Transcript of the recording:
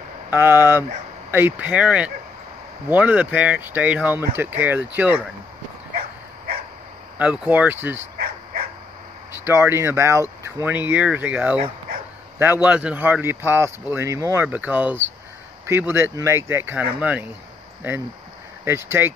A parent, one of the parents stayed home and took care of the children. Of course, is starting about 20 years ago, that wasn't hardly possible anymore because people didn't make that kind of money. And it's